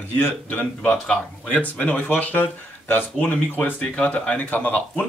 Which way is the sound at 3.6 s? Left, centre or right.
Left.